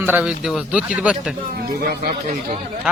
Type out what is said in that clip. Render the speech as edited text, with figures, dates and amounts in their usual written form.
15-20 दिवस. दूध किती भरतं? दूध आता 18 लिटर.